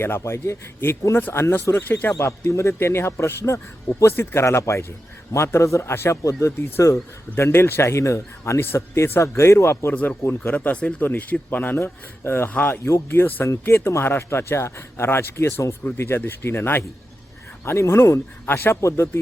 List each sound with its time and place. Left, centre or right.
0.0 s speech: left
1.9 s speech: left
2.1 s speech: left
5.9 s speech: left
6.2 s speech: left
8.6 s speech: left
9.9 s speech: left
12.8 s speech: left
18.8 s speech: left